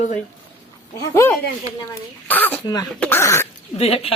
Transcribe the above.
না।